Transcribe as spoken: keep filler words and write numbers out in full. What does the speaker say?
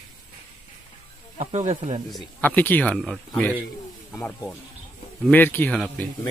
আপনিও গেছিলেন? জি। আপনি কি হন ওর মেয়ের? আমার বোন। মেয়ের কি হন আপনি?